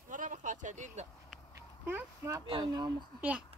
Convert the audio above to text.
مرا بخاطر. ما.